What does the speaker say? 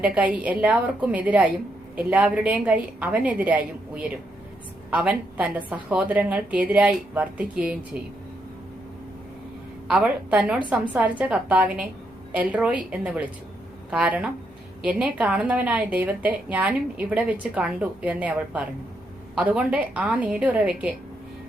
കൈ എല്ലാവർക്കും എതിരായും എല്ലാവരുടെയും കൈ അവനെതിരായും ഉയരും. അവൻ തന്റെ സഹോദരങ്ങൾക്കെതിരായി വർത്തിക്കുകയും ചെയ്യും. അവൾ തന്നോട് സംസാരിച്ച കർത്താവിനെ എൽറോയ് എന്ന് വിളിച്ചു. കാരണം എന്നെ കാണുന്നവനായ ദൈവത്തെ ഞാനും ഇവിടെ വെച്ച് കണ്ടു എന്ന് അവൾ പറഞ്ഞു. അതുകൊണ്ട് ആ നീരുറവയ്ക്ക്